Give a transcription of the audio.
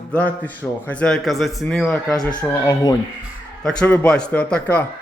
Да ти що, хазяйка зацінила, каже, що огонь. Так що ви бачите, отака.